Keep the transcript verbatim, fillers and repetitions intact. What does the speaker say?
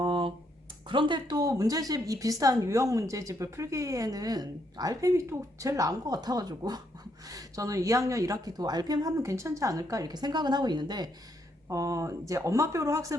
그런데 또 문제집, 이 비슷한 유형 문제집을 풀기에는 알피엠이 또 제일 나은 것 같아가지고 저는 이 학년 일 학기도 알피엠 하면 괜찮지 않을까 이렇게 생각은 하고 있는데, 어, 이제 엄마표로 학습.